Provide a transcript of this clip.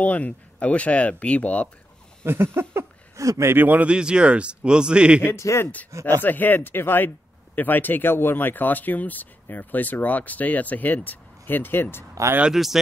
And I wish I had a Bebop. Maybe one of these years. We'll see. Hint, hint. That's a hint. If I take out one of my costumes and replace a Rocksteady, that's a hint. Hint, hint. I understand.